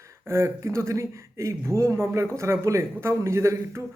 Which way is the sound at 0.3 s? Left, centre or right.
Right.